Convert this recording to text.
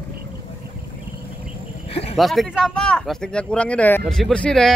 Plastik sampah. Plastiknya kurang ini deh. Bersih-bersih deh.